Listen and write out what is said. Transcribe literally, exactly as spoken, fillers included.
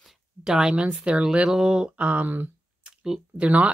diamonds. They're little, um, they're not.